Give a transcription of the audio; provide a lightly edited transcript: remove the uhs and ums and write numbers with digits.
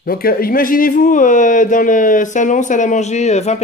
Donc imaginez-vous dans le salon, salle à manger, 20